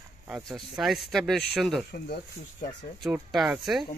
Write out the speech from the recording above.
আচ্ছা, সাইজটা বেশ সুন্দর, সুন্দর চুজটা আছে, চোটটা আছে।